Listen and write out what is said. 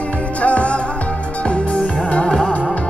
않느냐.